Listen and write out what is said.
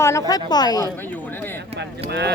แล้วค่อยปล่อย ไม่อยู่นะนี่